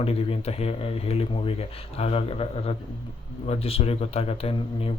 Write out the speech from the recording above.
ಅಂತ ಹೇಳಿ ಮೂವಿಗೆ. ಹಾಗಾಗಿ ವಜ್ರೇಶ್ವರಿಗೆ ಗೊತ್ತಾಗತ್ತೆ ನೀವು.